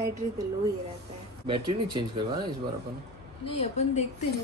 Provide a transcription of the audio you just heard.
Battery तो लो ही रहता है। बैटरी नहीं चेंज करवाना इस बार अपन? नहीं, अपन देखते हैं।